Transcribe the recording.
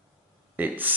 It's